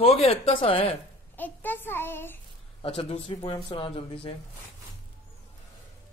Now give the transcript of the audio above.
हो गया, इतना सा है। इतना सा है। अच्छा, दूसरी पोएम सुनाओ जल्दी से।